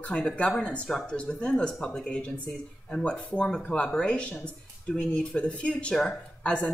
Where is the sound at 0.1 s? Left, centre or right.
Left.